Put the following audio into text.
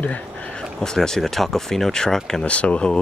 Hopefully I see the Tacofino truck and the Soho